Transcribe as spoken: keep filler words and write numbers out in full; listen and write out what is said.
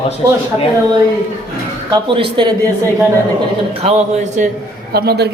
ও সাথে ওই কাপড় ইস্ত্রি দিয়েছে এখানে, এখানে খাওয়া হয়েছে আপনাদের।